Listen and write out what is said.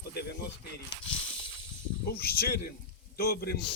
По 90-й рік. Був щирим, добрим.